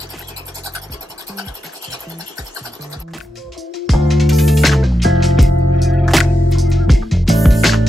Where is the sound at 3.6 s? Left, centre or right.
Centre.